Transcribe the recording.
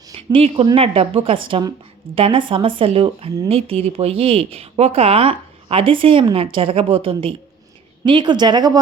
నీకున్న డబ్బు కష్టం, ధన సమస్యలు అన్నీ తీరిపోయి ఒక అతిశయం జరగబోతుంది. నీకు.